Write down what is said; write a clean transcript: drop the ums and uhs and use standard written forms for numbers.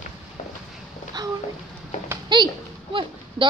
Hey, what?